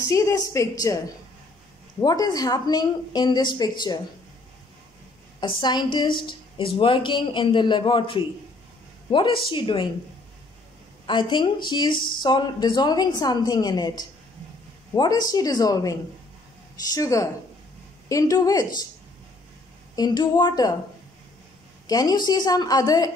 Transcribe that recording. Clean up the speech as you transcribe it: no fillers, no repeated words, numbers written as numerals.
See this picture. What is happening in this picture? A scientist is working in the laboratory. What is she doing? I think she is dissolving something in it. What is she dissolving? Sugar. Into which? Into water. Can you see some other